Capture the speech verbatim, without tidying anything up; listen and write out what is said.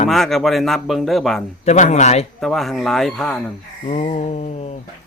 มาก็บ่ได้นับเบิ่งเด้อบาน แต่ว่าหังหลาย แต่ว่าหังหลายพระนั่น โอ้